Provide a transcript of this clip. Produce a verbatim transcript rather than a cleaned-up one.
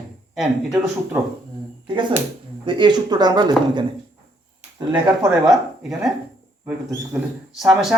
N, এটা হলো সূত্র, ঠিক আছে? তো এই সূত্রটা আমরা লিখুন এখানে। তো লেখার পরে এবার এখানে বের করতেছি, তাহলে সামেশন।